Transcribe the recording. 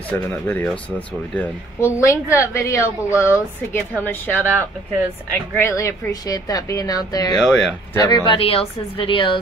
Said in that video, so that's what we did. We'll link that video below to give him a shout out because I greatly appreciate that being out there. Oh yeah, definitely. Everybody else's videos.